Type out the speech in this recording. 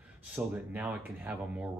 so that now it can have a more